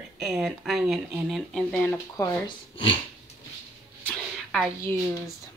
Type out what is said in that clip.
and onion in it. And then of course I used